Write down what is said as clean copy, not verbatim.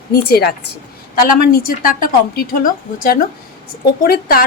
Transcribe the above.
নিচে রাখছি। তাহলে আমার নিচের তাকটা কমপ্লিট হলো গোছানো। ওপরের তার।